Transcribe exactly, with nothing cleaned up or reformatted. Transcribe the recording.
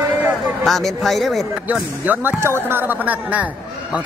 បាទមានភ័យទេវិញយន្តយន្តមកចូលថ្នាក់របស់ប៉និតណាបង។